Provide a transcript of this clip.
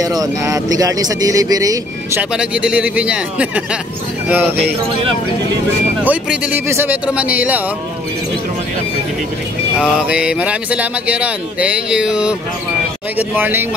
Ron. At regarding sa delivery, siya pa nagdi-delivery niya. Okay. Metro Manila, free delivery na. Uy, free delivery sa Metro Manila, oh. Oh, within Metro Manila, free delivery. Okay, maraming salamat, Ron. Thank you. Salamat. Okay, good morning.